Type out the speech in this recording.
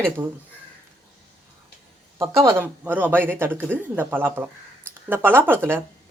பக்கவாதம் வரும் அபாயத்தை தடுக்குது இந்த பலாப்பழம். இந்த பலாப்பழத்தில்.